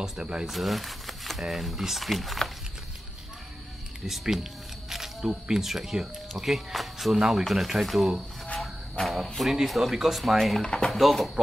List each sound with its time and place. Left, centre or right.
0.2 s speech: right
0.5 s speech: centre
4.0 s speech: centre
10.6 s speech: centre
10.9 s speech: centre